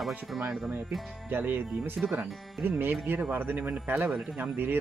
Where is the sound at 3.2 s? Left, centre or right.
Right.